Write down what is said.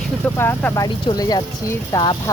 সুতপা তা বাড়ি চলে যাচ্ছি। তা।